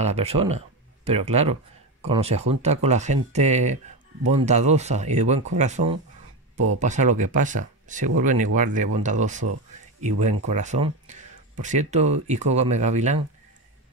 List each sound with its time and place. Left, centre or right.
0.0 s speech: centre